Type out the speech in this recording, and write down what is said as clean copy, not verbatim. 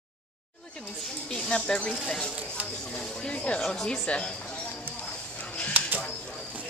Look at him, he's beating up everything. Here you go. Oh, he's a...